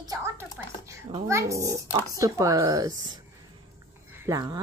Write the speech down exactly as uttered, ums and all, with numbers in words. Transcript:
It's an octopus. Oh, octopus. Plant.